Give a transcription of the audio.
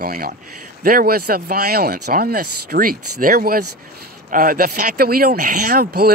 Going on. There was the violence on the streets. There was the fact that we don't have political